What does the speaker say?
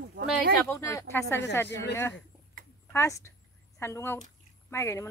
नै जाबावदो। अयथासार गोसा दिनैनो फार्स्ट सान्दुङाव माइ गायनो।